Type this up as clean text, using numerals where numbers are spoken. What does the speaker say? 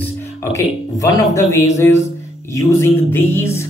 Okay, one of the ways is using these.